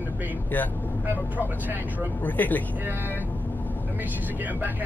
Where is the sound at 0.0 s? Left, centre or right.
Right.